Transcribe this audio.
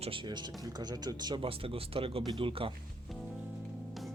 Czasie jeszcze kilka rzeczy trzeba z tego starego bidulka.